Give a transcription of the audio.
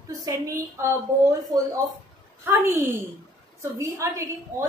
To send me a bowl full of honey. So we are taking all.